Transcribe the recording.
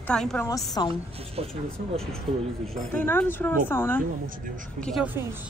Tá em promoção. Os potinhos assim eu gosto de coloridos já. Tem nada de promoção, né? Pelo amor de Deus, O que que eu fiz?